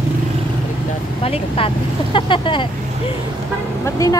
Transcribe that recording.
Baliktad. Baliktad. Ba't di na